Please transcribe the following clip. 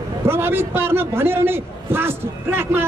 प्रभावित पार्न भनेर नै फास्ट ट्र्याकमा।